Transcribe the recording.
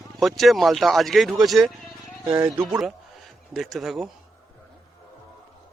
হচ্ছে মালটা আজকেই ঢুকেছে দুপুর। দেখতে থাকো।